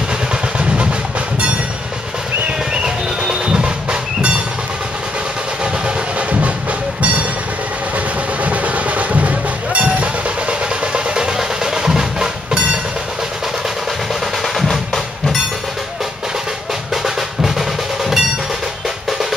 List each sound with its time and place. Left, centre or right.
2.7 s music: centre
8.4 s music: right; by 12.5 s centre
14.4 s percussion: centre
16.9 s drum: centre